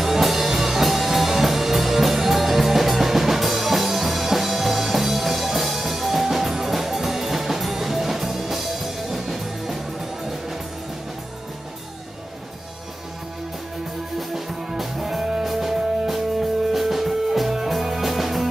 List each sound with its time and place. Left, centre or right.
0.0 s music: centre
14.3 s music: centre